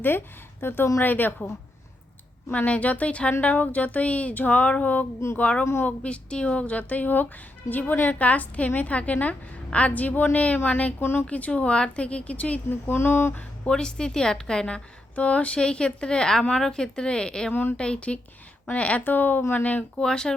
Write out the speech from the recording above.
তো তোমরাই দেখো, মানে যতই ঠান্ডা হোক, যতই ঝড় হোক, গরম হোক, বৃষ্টি হোক, যতই হোক, জীবনের কাজ থেমে থাকে না। আর জীবনে মানে কোনো কিছু হওয়ার থেকে কিছুই, কোনো পরিস্থিতি আটকায় না। তো সেই ক্ষেত্রে আমারও ক্ষেত্রে এমনটাই ঠিক। মানে এত মানে কুয়াশার।